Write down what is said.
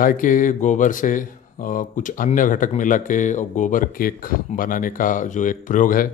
गाय के गोबर से कुछ अन्य घटक मिला के गोबर केक बनाने का जो एक प्रयोग है।